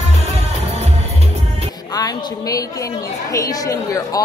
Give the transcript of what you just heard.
I'm Jamaican, he's Haitian, we're all